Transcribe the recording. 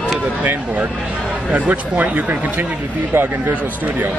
To the main board, at which point you can continue to debug in Visual Studio.